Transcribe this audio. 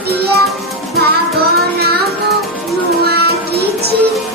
ଭାବନା ମୁଁ ନୂଆ କିଛି।